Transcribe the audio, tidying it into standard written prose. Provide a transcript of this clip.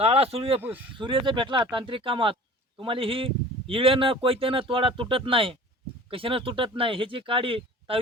काळा सूर्य जर भेटला तांत्रिक कामात तुम्हाला ही इळ्यानं कोयत्यानं तोडा तुटत नाही, कशानं तुटत नाही. ह्याची काडी.